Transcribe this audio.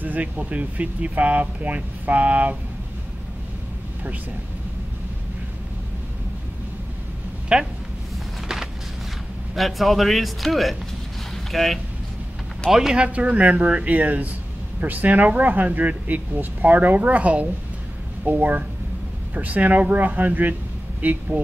Is equal to 55.5%. Okay? That's all there is to it. Okay? All you have to remember is percent over 100 equals part over a whole, or percent over 100 equals